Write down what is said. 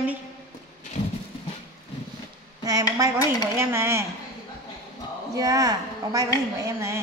Đi. Này, bóng bay có hình của em này. Yeah, bóng bay có hình của em này.